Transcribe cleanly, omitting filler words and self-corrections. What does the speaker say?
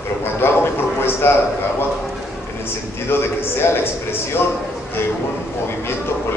Pero cuando hago mi propuesta, la hago en el sentido de que sea la expresión de un movimiento colectivo.